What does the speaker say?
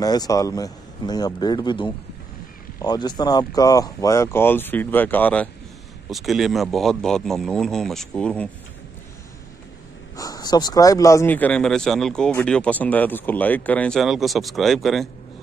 नए साल में नई अपडेट भी दूं। और जिस तरह आपका via calls feedback आ रहा है उसके लिए मैं बहुत बहुत ममनून हूँ, मशकूर हूँ। सब्सक्राइब लाजमी करें मेरे चैनल को, वीडियो पसंद आए तो उसको लाइक करें, चैनल को सब्सक्राइब करें।